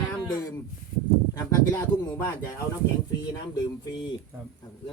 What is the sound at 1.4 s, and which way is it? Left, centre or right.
Speech, centre.